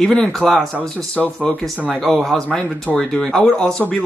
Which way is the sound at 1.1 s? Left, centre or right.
Left.